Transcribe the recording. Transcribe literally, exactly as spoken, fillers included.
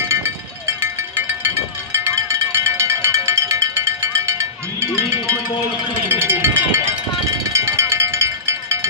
Viisitoista sekuntia.